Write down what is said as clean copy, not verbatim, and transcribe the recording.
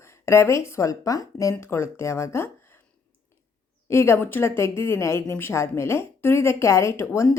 ರವೆ ಸ್ವಲ್ಪ ನೆಂತ್ಕೊಳ್ಳುತ್ತೆ ಆವಾಗ. ಈಗ ಮುಚ್ಚಳ ತೆಗೆದಿದ್ದೀನಿ 5 ನಿಮಿಷ ಆದಮೇಲೆ. ತುರಿದ ಕ್ಯಾರೆಟ್ ಒಂದು.